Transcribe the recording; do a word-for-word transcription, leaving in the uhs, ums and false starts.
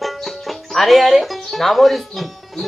আরে আরে না মরিস তুই। তুই।